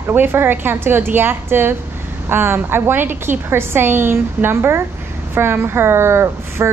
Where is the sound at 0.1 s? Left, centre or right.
Right.